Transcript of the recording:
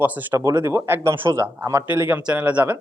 প্রসেসটা বলে দিব, একদম সোজা। আমার টেলিগ্রাম চ্যানেলে যাবেন।